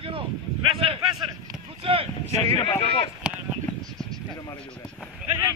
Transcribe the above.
Πέσε ρε, πέσε ρε. Ήρεμα, Γιώργο. Ήρεμα, ρε Γιώργο.